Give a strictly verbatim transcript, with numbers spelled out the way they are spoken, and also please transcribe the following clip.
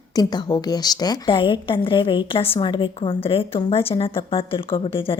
ತಿಂತಾ ಹೋಗಿ ಅಷ್ಟೇ. ಡಯಟ್ ಅಂದರೆ ವೆಯ್ಟ್ ಲಾಸ್ ಮಾಡಬೇಕು ಅಂದರೆ ತುಂಬ ಜನ ತಪ್ಪಾಗಿ ತಿಳ್ಕೊಬಿಟ್ಟಿದ್ದಾರೆ.